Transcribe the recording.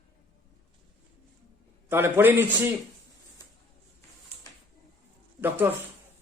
তাহলে পড়ে নিচ্ছি ডক্টর।